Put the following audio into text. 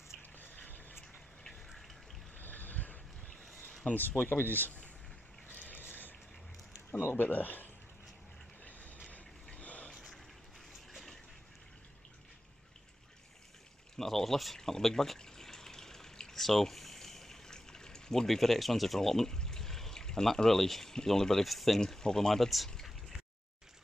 And Savoy cabbages. And a little bit there. And that's all that's left out of the big bag. So, would be very expensive for an allotment. And that really is only very thin over my beds.